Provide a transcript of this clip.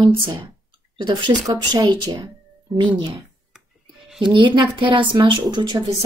Że to wszystko przejdzie, minie. Niemniej jednak teraz masz uczuciowy